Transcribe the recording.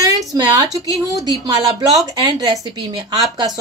Friends, मैं आ चुकी हूँ दीपमाला blog and recipe में आपका।